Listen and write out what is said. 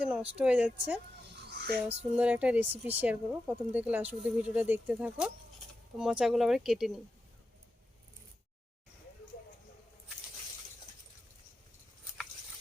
নষ্ট হয়ে যাচ্ছে। তো সুন্দর একটা রেসিপি শেয়ার করবো, প্রথম থেকে লাস্ট অবধি ভিডিওটা দেখতে থাকো। তো মোচাগুলো আবার কেটে নিই।